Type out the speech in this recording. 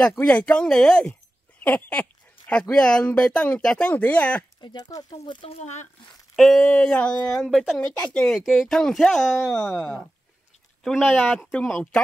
Kuv yog koob ntawd, has kuv yog npe Tooj Cav Xeeb ntxiv. Ê, yog npe Tooj cab ces thooj thiab. Tus no yog tus maum tsov.